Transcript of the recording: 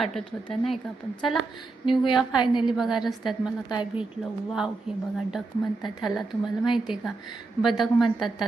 वाटत होतं नाही का. पण चला निघूया. फायनली बघा रस्त्यात मला काय भेटलं. वाव, हे बघा डक म्हणतात ह्याला, तुम्हाला माहिती आहे का, बदक म्हणतात त्याला.